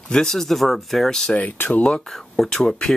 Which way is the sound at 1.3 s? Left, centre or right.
Left.